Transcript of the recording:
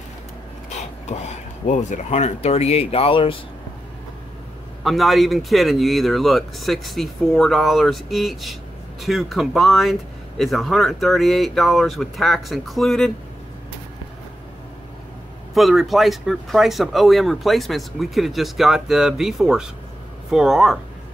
God, what was it, $138? I'm not even kidding you either. Look, $64 each, two combined is $138 with tax included. For the price of OEM replacements, we could have just got the V-Force 4R.